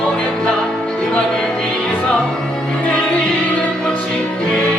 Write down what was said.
보낸다. 음악을 위해서 그대의 이름 꽃이.